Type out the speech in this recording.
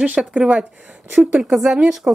Открывать. Чуть только замешкался.